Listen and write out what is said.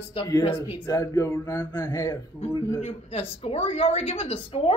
Stuffed crust pizza. I'd go 9.5. A score? You already given the score?